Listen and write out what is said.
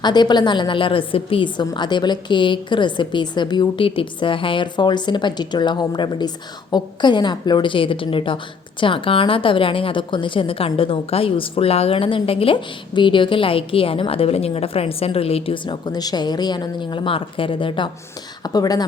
അതേപോലെ നല്ല നല്ല റെസിപ്പീസും അതേപോലെ cake recipes, beauty tips, hair ഫോൾസിന് പറ്റിയിട്ടുള്ള ഹോം റെമഡീസ് ഒക്കെ ഞാൻ അപ്ലോഡ് ചെയ്തിട്ടുണ്ട് കേട്ടോ. കാണാത്തവരാണെങ്കിൽ അതൊക്കെ ഒന്ന് ചെന്ന് കണ്ടു നോക്കുക. യൂസ്ഫുൾ ആകണമെന്നുണ്ടെങ്കിൽ വീഡിയോയ്ക്ക് ലൈക്ക് ചെയ്യാനും അതേപോലെ നിങ്ങളുടെ ഫ്രണ്ട്സ് ആൻഡ് റിലേറ്റീവ്സിനൊക്കെ ഒന്ന് ഷെയർ ചെയ്യാനൊന്നും നിങ്ങൾ മറക്കരുത് കേട്ടോ. അപ്പോൾ ഇവിടെ.